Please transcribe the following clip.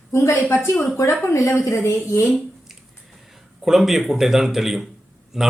உங்களை பற்றி ஒரு குழப்பம் நிலவுகிறதே, ஏன்? குழம்பிய கூட்டைதான் தெளியும். நான்.